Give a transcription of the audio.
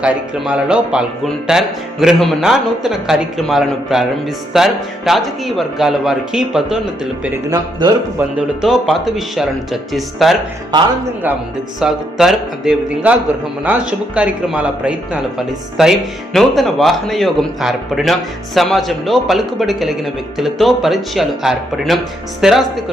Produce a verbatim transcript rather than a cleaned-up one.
కార్యక్రమాలలో పాల్గొంటారు. గృహమున నూతన కార్యక్రమాలను ప్రారంభిస్తారు. రాజకీయ వర్గాల వారికి పదోన్నతులు పెరిగిన దూరపు బంధువులతో పాత విషయాలను చర్చిస్తారు. ఆనందంగా ముందుకు సాగుతారు. అదేవిధంగా గృహమున శుభ కార్యక్రమాల ప్రయత్నాలు ఫలిస్తాయి. నూతన వాహన యోగం ఏర్పడిన సమాజంలో పలుకుబడి కలిగిన వ్యక్తులతో పరిచయాలు ఏర్పడిన స్థిరాస్తి.